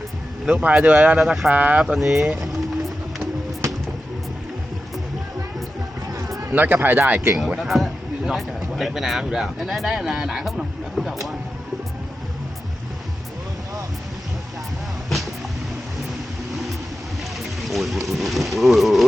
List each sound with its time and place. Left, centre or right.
0.4 s speech: centre
1.2 s speech: centre
1.5 s speech: centre
2.0 s vehicle: centre
6.1 s a sound: right
6.5 s speech: right
7.6 s speech: centre
16.5 s vehicle: centre
17.4 s speech: centre